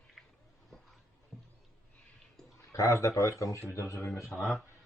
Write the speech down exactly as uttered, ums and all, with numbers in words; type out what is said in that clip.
Każda pałeczka musi być dobrze wymieszana.